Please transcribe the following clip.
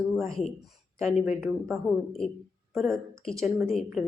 आहे. त्याने बेडरूम पाहून एक परत किचनमध्ये प्रवेश.